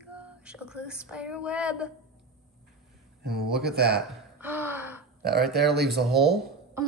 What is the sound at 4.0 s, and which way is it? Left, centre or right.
Gasp, centre.